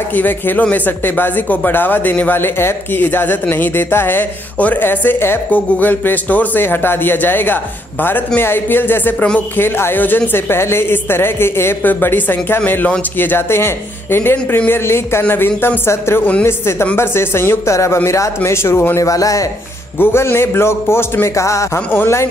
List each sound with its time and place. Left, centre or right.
0.1 s speech: left
19.0 s speech: left
20.0 s speech: left